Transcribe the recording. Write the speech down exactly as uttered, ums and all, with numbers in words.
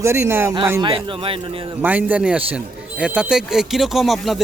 গাড়ি না মাহিন্দা? মাহিন্দ্র নিয়ে আসেন। এ, তাতে এ, কিরকম আপনাদের?